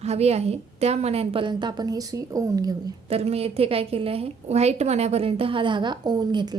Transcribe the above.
हवी आहे त्या मण्यांपर्यंत आपण ही सुई ओवून घेऊया. तर मी येथे काय केले आहे, व्हाईट मण्यापर्यंत हा धागा ओवून घेतला.